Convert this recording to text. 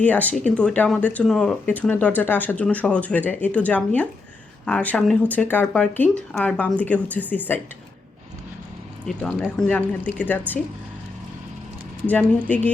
আসি, কিন্তু ওইটা আমাদের জন্য পেছনের দরজাটা আসার জন্য সহজ হয়ে যায়। এই তো জামিয়া, আর সামনে হচ্ছে কার পার্কিং, আর বাম দিকে হচ্ছে সি সাইড। এই তো আমরা এখন জামিয়ার দিকে যাচ্ছি। জামিয়াতে গিয়ে